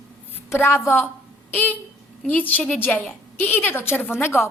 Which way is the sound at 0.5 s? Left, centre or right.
Left.